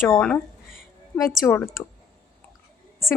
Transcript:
Stone വെച്ച് കൊടുത്തു.